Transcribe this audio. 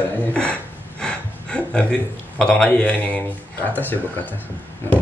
Nanti potong aja ya ini yang ini. Ke atas ya, ke atas.